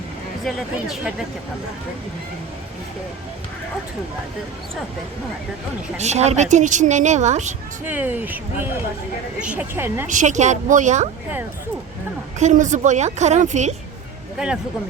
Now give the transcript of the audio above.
Güzelletin şerbet yaparlardı. İşte otururlardı, sohbet, muhabbet, onun için. Şerbetin içinde ne var? Bir şekerle Şeker, boya, he, su, tamam. Kırmızı boya, karanfil. Karanfil.